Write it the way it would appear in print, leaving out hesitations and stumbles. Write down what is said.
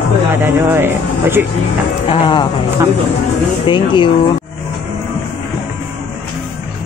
大家就会回去。啊，Thank you。